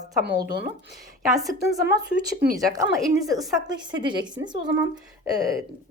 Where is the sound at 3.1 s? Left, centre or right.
Centre.